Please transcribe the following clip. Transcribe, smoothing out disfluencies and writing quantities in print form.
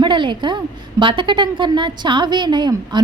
ఇమడలేక బతకటం కన్నా చావే నయం.